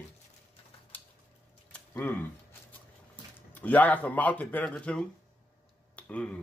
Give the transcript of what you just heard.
Y'all got some malted vinegar too.